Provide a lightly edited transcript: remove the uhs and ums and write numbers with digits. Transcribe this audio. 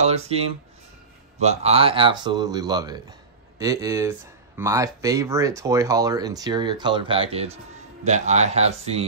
Color scheme, but I absolutely love it. It is my favorite toy hauler interior color package that I have seen.